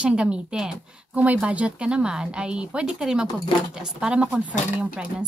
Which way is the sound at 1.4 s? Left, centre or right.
Right.